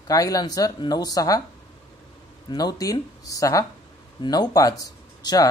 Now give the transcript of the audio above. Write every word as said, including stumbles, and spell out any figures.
काय येईल आन्सर? नऊ सहा नऊ तीन सहा नऊ पाच चार.